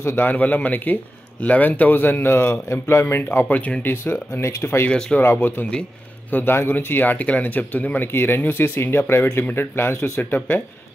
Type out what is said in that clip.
So దానివల్ల మనకి 11,000 employment opportunities next 5 ఇయర్స్లో రాబోతుంది. సో దాని గురించి ఈ ఆర్టికల్ అనేది చెప్తుంది. మనకి Renewsys India Private Limited plans to set up a